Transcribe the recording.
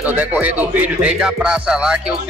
No decorrer do vídeo, desde a praça lá que eu